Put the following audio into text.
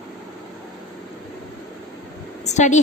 Study.